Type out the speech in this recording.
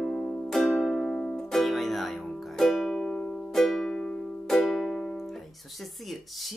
E マイナー4回。はい、そして次 C。